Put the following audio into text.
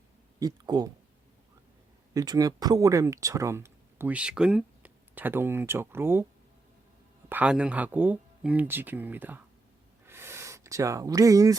있고 일종의 프로그램처럼 무의식은 자동적으로 반응하고 움직입니다. 자, 우리의